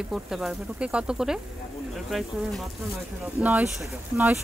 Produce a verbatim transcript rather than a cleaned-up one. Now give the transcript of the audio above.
পড়তে পারবেন। ওকে, কত করে? এটার প্রাইস পড়বে মাত্র নয়শো নয়শো নয়শো।